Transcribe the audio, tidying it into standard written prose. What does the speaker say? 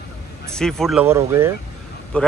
Sea food lover हो गए हैं। तो।